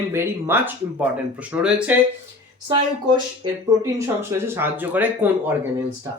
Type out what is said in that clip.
Very much important প্রশ্ন রয়েছে। স্নায়ুকোষ এর প্রোটিন সংশ্লেষে সাহায্য করে কোন অর্গানেলসটা?